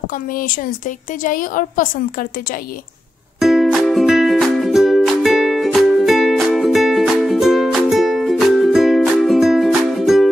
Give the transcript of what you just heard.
Combinations देखते जाइए और पसंद करते जाइए।